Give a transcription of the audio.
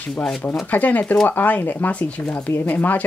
ယူပါတယ်ပေါ့နော်။ခါကျရင်လည်းသူတို့ကအားရင်လည်းအမဆီယူလာပေးတယ်။အမက